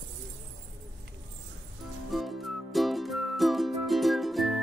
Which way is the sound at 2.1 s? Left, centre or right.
Centre.